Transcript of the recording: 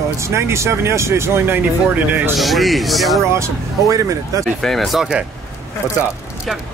It's 97 yesterday, it's only 94 today. So we're awesome. Oh, wait a minute. That's be famous. Okay. What's up? Kevin.